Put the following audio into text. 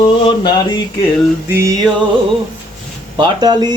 নারিকেল দিও, পাটালি।